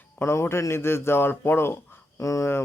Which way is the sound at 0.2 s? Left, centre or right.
Left.